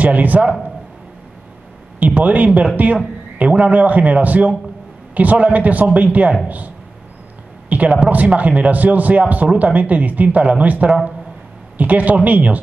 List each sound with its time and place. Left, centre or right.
0.0 s a man's voice: right
2.0 s a man's voice: right
7.7 s a man's voice: right